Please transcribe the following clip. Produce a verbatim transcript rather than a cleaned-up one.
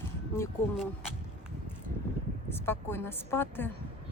Нікому спокійно спати.